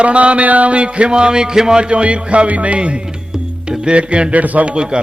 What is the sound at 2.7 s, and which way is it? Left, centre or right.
Music, right.